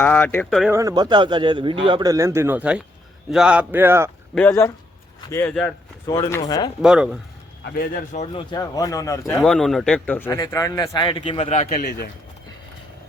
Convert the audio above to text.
આ ટ્રેક્ટર એ ને બતાવતા જાય તો વિડીયો આપણે લેન્ધી ન થાય. જો આ 2000 2016નું હે. આ 2016નું છે, વન ઓનર છે. One honour tractor છે. અને 3.60 કિંમત રાખેલી છે.